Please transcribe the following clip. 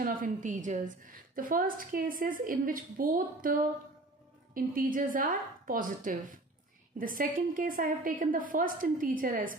Of integers. The first case is in which both the integers are positive. In the second case, I have taken the first integer as